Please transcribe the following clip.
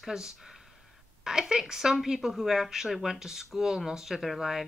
Because I think some people who actually went to school most of their lives